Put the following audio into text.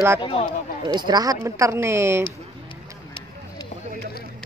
Istirahat bentar nih.